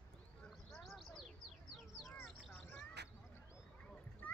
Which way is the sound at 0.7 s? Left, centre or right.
Centre.